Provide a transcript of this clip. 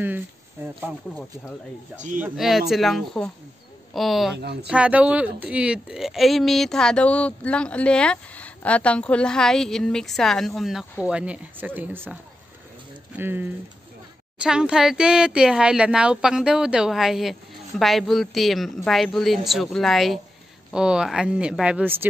Tangkhul ho kihal ahi ja. Chilang khu. Oh, Thadou, eimi Thadou lang le Tangkhul hai in mix a an umna khu a nih, sa tieng saw. Ṭhangthar te te hai la naupang deu deu hai hi Bible team, Bible inchuk lai. Oh, an nih Bible student.